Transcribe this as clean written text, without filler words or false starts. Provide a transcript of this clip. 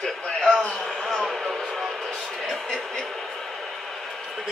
Oh, I don't know what's wrong with this shit.